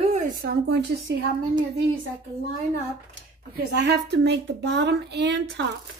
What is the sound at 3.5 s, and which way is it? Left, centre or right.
A woman's voice, right.